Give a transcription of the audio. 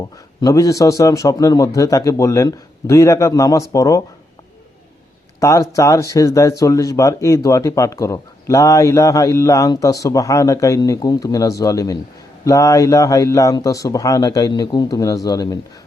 নবীজি সাল্লাল্লাহু আলাইহি ওয়াসাল্লাম স্বপ্নের মধ্যে তাকে বললেন, 2 রাকাত নামাজ পড়ো, তার 4 সেজদায় 40 বার এই দোয়াটি পাঠ করো। লা ইলাহা ইল্লা আনতা সুবহানাকা ইন্নী কুনতু মিনাজ জালিমিন, লা ইলাহা ইল্লা আনতা সুবহানাকা ইন্নী কুনতু মিনাজ জালিমিন।